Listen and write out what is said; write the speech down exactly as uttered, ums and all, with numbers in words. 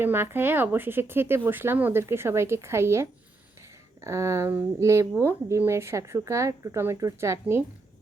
মাখাইয়ে অবশেষে খেতে বসলাম ওদেরকে সবাইকে খাইয়ে। লেবু, ডিমের শাকসুকা, একটু টমেটোর চাটনি।